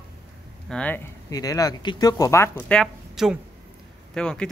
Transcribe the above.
Đấy, thì đấy là cái kích thước của bát của tép chung. Thế còn kích